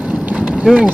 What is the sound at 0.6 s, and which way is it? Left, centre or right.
Speech, right.